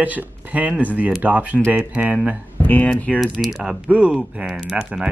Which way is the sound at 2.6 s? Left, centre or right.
Left.